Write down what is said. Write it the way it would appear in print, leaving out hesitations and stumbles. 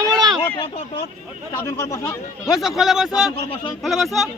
বসো, খোলে বসো, খোলে বসো।